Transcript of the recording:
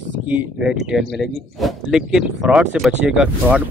की जो है डिटेल मिलेगी। लेकिन फ्रॉड से बचिएगा, फ्रॉड।